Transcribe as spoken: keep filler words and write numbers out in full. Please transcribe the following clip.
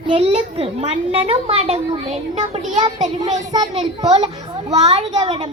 நெல்லுக்கு மன்னனும் அடங்கும் என்ன முடியா பெருமைசார் நெல் போல வாழ்கவென.